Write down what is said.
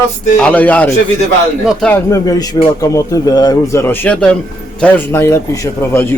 Prosty, Ale Jary. Przewidywalny. No tak, my mieliśmy lokomotywę EU07, też najlepiej się prowadziło.